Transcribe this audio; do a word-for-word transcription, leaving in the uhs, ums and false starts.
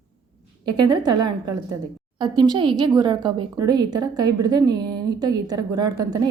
ಯಾಕೆಂದರೆ ತಳ ಅಂಟ್ಕೊಳ್ಳುತ್ತೆ ಅದಕ್ಕೆ. ಹತ್ತು ನಿಮಿಷ ಹೀಗೆ ಗುರಾಡ್ಕೋಬೇಕು. ನೋಡಿ, ಈ ಥರ ಕೈ ಬಿಡದೆ ನೀಟಾಗಿ ಈ ಥರ ಗುರಾಡ್ಕೊಂತಾನೆ.